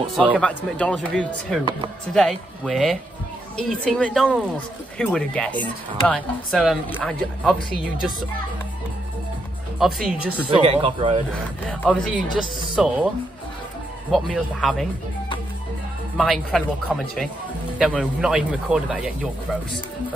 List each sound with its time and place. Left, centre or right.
0.2 s speech: centre
9.8 s speech: centre
10.6 s speech: centre
11.7 s speech: centre
14.1 s speech: centre
16.2 s speech: centre